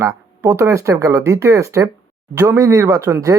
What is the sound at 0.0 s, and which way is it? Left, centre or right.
Speech, right.